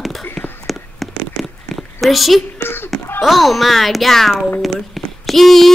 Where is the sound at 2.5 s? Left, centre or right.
Left.